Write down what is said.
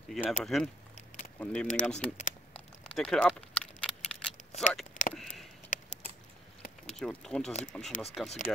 Wir gehen einfach hin und nehmen den ganzen Deckel ab. Zack. Und hier unten drunter sieht man schon das ganze geile.